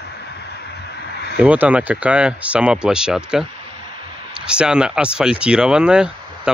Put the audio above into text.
И вот она какая сама площадка. Вся она асфальтированная.